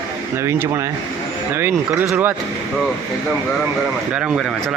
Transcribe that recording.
नवीनची पण आहे. नवीन, करूया सुरुवात? हो, एकदम गरम गरम आहे. गरम गरम आहे, चला.